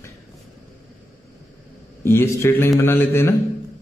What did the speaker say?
ये straight line बना लेते हैं ना।